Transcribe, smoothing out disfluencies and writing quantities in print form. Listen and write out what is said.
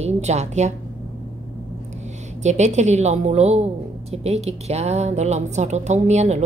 Trả theo chị bé thì đi lòng mù lô chị bé cái kia đó lòng sao cho thông miên rồi.